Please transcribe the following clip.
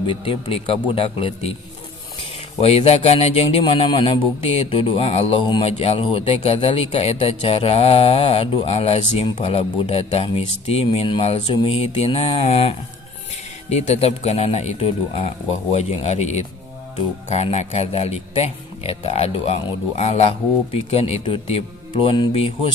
Bitifli ka budak leutik. Wa idza kana jeung di mana-mana bukti itu doa Allahumma ij'alhu teh kadzalika eta cara doa lazim fala buddha tah misti min malzumihi tina ditetepkeunana itu doa wa huwa jeung ari itu kana kadzalik teh eta doa doa lahu pikeun itu tiflun.